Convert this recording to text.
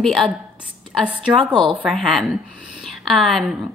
Be a struggle for him.